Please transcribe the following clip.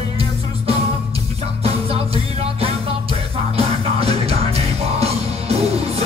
Sometimes I feel I cannot breathe, I cannot eat anymore. Who's